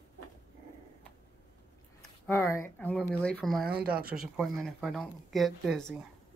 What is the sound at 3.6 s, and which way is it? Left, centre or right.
Speech, right.